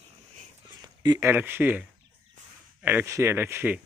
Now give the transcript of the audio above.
ये एलेक्सी है, Alexei Alexei.